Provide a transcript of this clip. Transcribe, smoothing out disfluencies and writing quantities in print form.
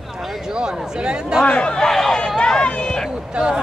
Ha ragione, se l'è andata tutta.